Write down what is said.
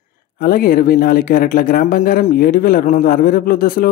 అలాగే 24 క్యారెట్ల గ్రామ్ బంగారం 7,260 రూపాయల దశలో.